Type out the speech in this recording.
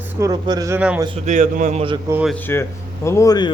Скоро переженемо сюди, я думаю, може, когось ще Глорію.